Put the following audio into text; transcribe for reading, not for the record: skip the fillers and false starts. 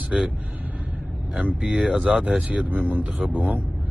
से MPA आज़ाद हैसियत में मुंतखब हुआ हूँ।